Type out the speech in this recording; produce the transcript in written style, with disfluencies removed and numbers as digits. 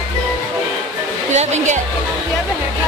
Did Evan get? Do you have a haircut?